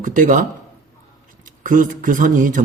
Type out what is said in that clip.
그때가 그 선이.